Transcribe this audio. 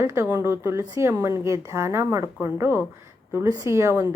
ತಗೊಂಡು ತುಳಸಿ ಅಮ್ಮನಿಗೆ ಧ್ಯಾನ ಮಾಡಿಕೊಂಡು ತುಳಸಿಯ ಒಂದು.